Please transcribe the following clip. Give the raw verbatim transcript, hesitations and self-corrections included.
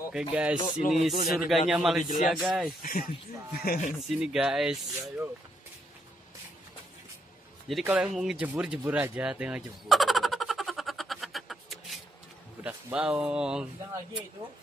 Oke guys, ini surganya Malaysia guys. Sini guys. Jadi kalau yang mau ngejebur, jebur aja, tengah jebur. Budak baong. Bilang lagi itu.